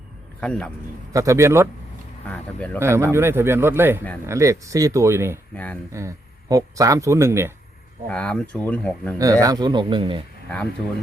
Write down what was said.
คันดำ กับทะเบียนรถ ทะเบียนรถ เออมันอยู่ในทะเบียนรถเลย แม่น เลขสี่ตัวอยู่นี่ แม่น เออ6301เนี่ย 3061 เออ3061เนี่ย 30